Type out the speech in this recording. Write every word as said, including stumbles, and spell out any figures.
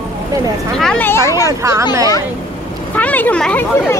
咩味啊？橙味啊！橙味。橙味同埋香蕉味。